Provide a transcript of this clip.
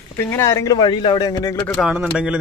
അപ്പോൾ ഇങ്ങനെ ആരെങ്കിലും വഴിയിൽ അവിടെ എങ്ങനെയെങ്കിലുമൊക്കെ കാണുന്നുണ്ടെങ്കിൽ.